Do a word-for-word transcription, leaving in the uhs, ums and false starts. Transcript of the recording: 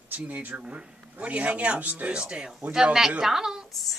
Teenager, where, Where do you hang out in Lucedale? The What do y'all do? McDonald's.